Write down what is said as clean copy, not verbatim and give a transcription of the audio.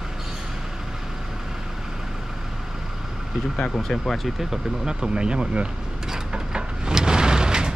Thì chúng ta cùng xem qua chi tiết của cái mẫu nắp thùng này nhé mọi người.